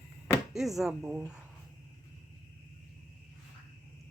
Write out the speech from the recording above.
І забув.